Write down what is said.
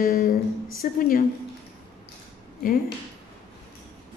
Sepunya.